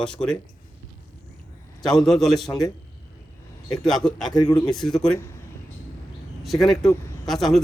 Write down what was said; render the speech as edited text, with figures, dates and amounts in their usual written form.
রস করে চাউল ধোয়া জলের সঙ্গে একটু আখের গুড় মিশ্রিত করে সেখানে একটু কাঁচা হলুদ।